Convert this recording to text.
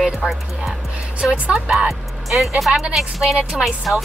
RPM. So it's not bad. And if I'm gonna explain it to myself